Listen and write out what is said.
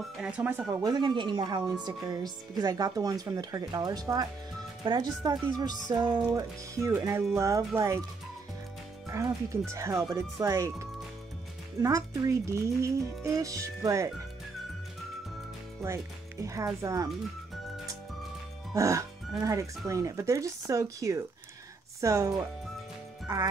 And I told myself I wasn't going to get any more Halloween stickers because I got the ones from the Target dollar spot. But I just thought these were so cute. And I love, like, I don't know if you can tell, but it's like not 3D-ish, but like it has, I don't know how to explain it, but they're just so cute. So I